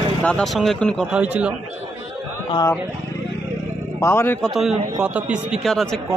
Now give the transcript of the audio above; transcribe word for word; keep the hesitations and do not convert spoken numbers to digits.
দাদার সঙ্গে এখন কথা হয়েছিল। আর পাওয়ারের কত কত পিস স্পিকার আছে।